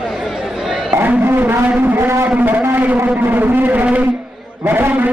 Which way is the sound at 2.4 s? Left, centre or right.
Right.